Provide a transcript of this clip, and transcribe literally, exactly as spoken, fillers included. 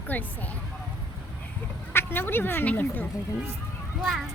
করছে। পাকনা বুড়ি না কিন্তু। এখানে। ওয়াও।